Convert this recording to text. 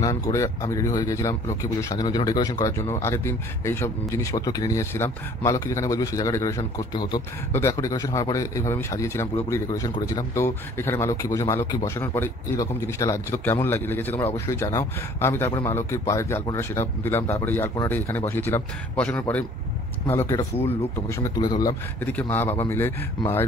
স্নান করে আমি রেডি হয়ে গিয়েছিলাম লক্ষ্মী পুজো সাজানোর জন্য, ডেকোরেশন করার জন্য। আগের দিন এইসব জিনিসপত্র কিনে নিয়ে এসেছিলাম। মা লক্ষ্মী যেখানে বসবে সেই জায়গায় ডেকোরেশন করতে হতো। তো দেখো ডেকোরেশন হওয়ার পরে এইভাবে আমি সাজিয়েছিলাম, পুরোপুরি ডেকোরেশন করেছিলাম। তো এখানে মা লক্ষ্মী বসে, মা লক্ষ্মী বসানোর পরে এইরকম জিনিসটা লাগছে। তো কেমন লেগেছে তোমরা অবশ্যই জানাও। আমি তারপরে মা লক্ষ্মীর পায়ের যে আলপনাটা সেটা দিলাম, তারপরে এই আলপনাটা এখানে বসিয়েছিলাম। বসানোর পরে মা লক্ষ্মীর একটা ফুল লুক তোমাদের সামনে তুলে ধরলাম। এদিকে মা বাবা মিলে মায়ের